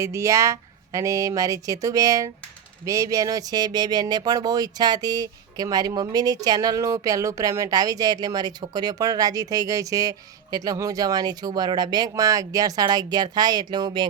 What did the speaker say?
દિયા અને મારી ચેતુબેન, બે બહેનો છે. બે બહેનને પણ બહુ ઈચ્છા હતી કે મારી મમ્મીની ચેનલનું પહેલું પેમેન્ટ આવી જાય, એટલે મારી છોકરીઓ પણ રાજી થઈ ગઈ છે. એટલે હું જવાની છું બરોડા બેંકમાં. 11, 11:30 થાય એટલે હું બેંક.